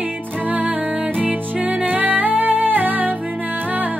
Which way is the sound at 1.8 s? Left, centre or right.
Right.